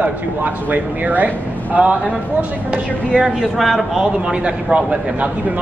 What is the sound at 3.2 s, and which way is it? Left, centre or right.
Speech, centre.